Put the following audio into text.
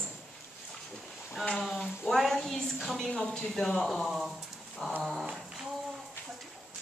While he's coming up to the